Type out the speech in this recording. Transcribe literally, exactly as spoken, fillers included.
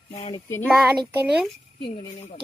മാണിക്കനും മാണിക്കനെയും കിങ്ങിണിനെയും.